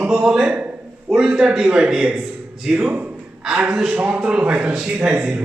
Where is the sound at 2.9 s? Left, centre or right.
Right.